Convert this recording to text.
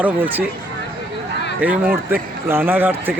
আরও বলছি, এই মুহূর্তে রানাঘাট থেকে।